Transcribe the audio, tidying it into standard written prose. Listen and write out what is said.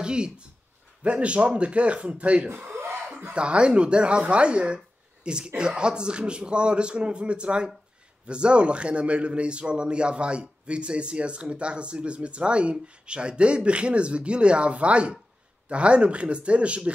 איד וועט נישט האבן די כח פון תורה, דהיינו דער הוויה איז האט ער זיך נישט בכלל ארויסגענומען פון מצרים. וזהו לכן אמור לבני ישראל אני הוויה והוצאתי אתכם מתחת סבלות מצרים, שעל ידי בחינת וגילוי הוויה, דהיינו בחינת תורה.